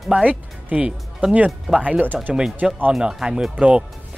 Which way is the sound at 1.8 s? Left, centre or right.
Right.